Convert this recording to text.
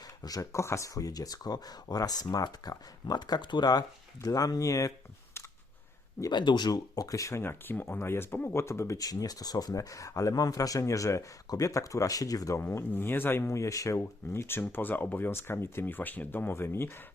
Że kocha swoje dziecko, oraz matka. Matka, która dla mnie, nie będę użył określenia, kim ona jest, bo mogło to by być niestosowne, ale mam wrażenie, że kobieta, która siedzi w domu, nie zajmuje się niczym poza obowiązkami tymi właśnie domowymi.